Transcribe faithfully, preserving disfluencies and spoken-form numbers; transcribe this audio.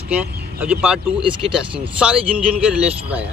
हैं। अब जो पार्ट टू इसकी टेस्टिंग सारे जिन जिन के रिलेशन आया।